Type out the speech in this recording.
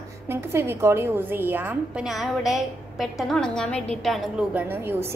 നിങ്ങൾക്ക് ഫെവിക്കോൾ യൂസ് ചെയ്യാം. അപ്പോൾ ഞാൻ ഇവിടെ പെട്ടെന്ന് ഉണങ്ങാൻ വേണ്ടിയിട്ടാണ് glue gun use.